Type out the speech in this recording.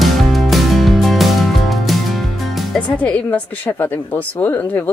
Es hat ja eben was gescheppert im Bus wohl und wir